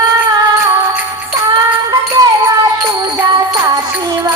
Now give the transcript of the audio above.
सांग देवा तुझ्यासाठी.